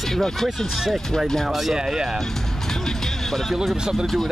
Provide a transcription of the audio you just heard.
Well, Chris is sick right now. Well, yeah. But if you're looking for something to do with